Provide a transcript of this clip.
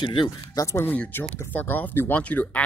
You to do. That's why when you jerk the fuck off, they want you to act.